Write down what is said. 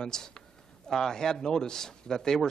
Had notice that they were